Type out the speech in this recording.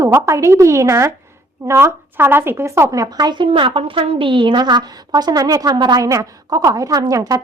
อว่าไปได้ดีนะ เนาะชาวราศีพฤษภเนี่ยไพ่ขึ้นมาค่อนข้างดีนะคะ เพราะฉะนั้นเนี่ยทำอะไรเนี่ยก็ขอให้ทำอย่างชัด